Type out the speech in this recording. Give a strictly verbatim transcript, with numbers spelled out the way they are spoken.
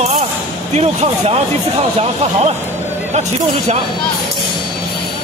啊，第六抗墙，第四抗墙，看好了，他启动是墙。